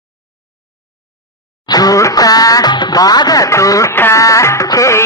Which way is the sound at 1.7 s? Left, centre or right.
Left.